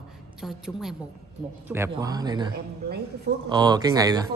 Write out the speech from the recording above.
Cho chúng em một chút nhỏ. Đẹp quá đây nè. Em lấy cái phước. Ồ, cái ngày nè.